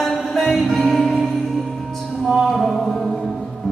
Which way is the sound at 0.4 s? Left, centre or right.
Centre.